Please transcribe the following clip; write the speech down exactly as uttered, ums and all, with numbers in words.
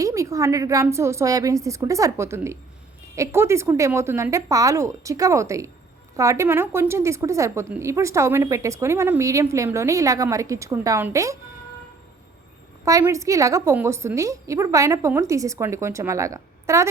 మీకు hundred grams soybeans తీసుకుంటే సరిపోతుంది. ఎక్కువ తీసుకుంటే ఏమవుతుందంటే పాలు చిక్కవవుతాయి, కాబట్టి మనం కొంచెం తీసుకుంటే సరిపోతుంది. ఇప్పుడు స్టవ్ మీద పెట్టేసుకొని మనం మీడియం ఫ్లేమ్లోనే ఇలాగ మరిగించుకుంటా ఉంటే ఫైవ్ మినిట్స్కి ఇలాగ పొంగు వస్తుంది. ఇప్పుడు పైన పొంగును తీసేసుకోండి కొంచెం అలాగా. తర్వాత.